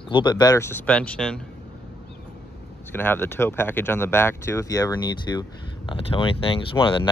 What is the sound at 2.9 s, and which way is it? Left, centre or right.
Speech, centre.